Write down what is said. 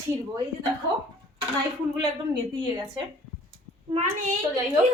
ছিঁড়বো। এই যে দেখো, নাই ফুলগুলো একদম নেতিয়ে গেছে। মানে তো যাই হোক।